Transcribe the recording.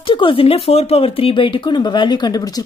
First கொஸ்டின்ல 4 power 3 by 2க்கும் நம்ம value கண்டுபிடிச்சிருக்கோம்.